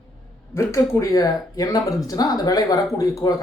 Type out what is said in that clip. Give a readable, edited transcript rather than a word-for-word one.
விற்கக்கூடிய எண்ணம் இருந்துச்சுன்னா அந்த விலை வரக்கூடிய.